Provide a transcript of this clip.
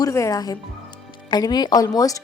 वेळ आहे आणि मी ऑलमोस्ट.